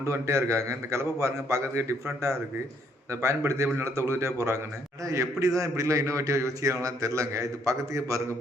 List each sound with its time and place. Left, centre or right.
0.0 s a man's voice: right
3.1 s a man's voice: right